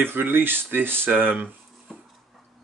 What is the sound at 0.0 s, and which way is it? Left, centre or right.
Speech, right.